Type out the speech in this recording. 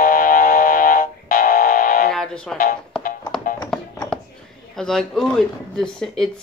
And I just went, I was like, ooh, it's